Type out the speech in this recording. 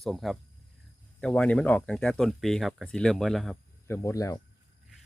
สมครับ แต่ว่านี่มันออกตั้งแต่ต้นปีครับก็สิเริ่มหมดแล้วครับ เริ่มหมดแล้ว